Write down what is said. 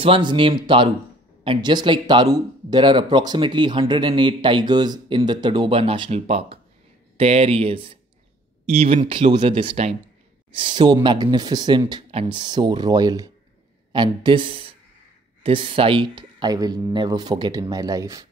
This one's named Taru, and just like Taru, there are approximately 108 tigers in the Tadoba National Park. There he is, even closer this time. So magnificent and so royal. And this sight I will never forget in my life.